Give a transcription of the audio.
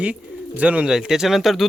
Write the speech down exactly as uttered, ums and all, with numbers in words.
ही जणून जाईल. त्याच्यानंतर दूध.